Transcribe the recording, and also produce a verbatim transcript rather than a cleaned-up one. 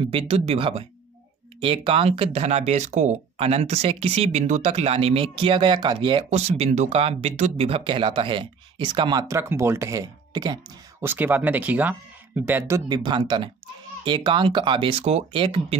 विद्युत विभव एकांक धनावेश को अनंत से किसी बिंदु तक लाने में किया गया कार्य उस बिंदु का विद्युत विभव कहलाता है। इसका मात्रक वोल्ट है। ठीक है, उसके बाद में देखिएगा वैद्युत विभवांतर, एकांक आवेश को एक।